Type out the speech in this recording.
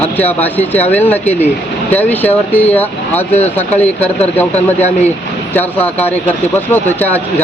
आमच्या भाषेची अवहेलना केली. त्या विषयावरती आज सकाळी खरं तर देवठाणमध्ये आम्ही 4-6 कार्यकर्ते बसलो होतो चहा.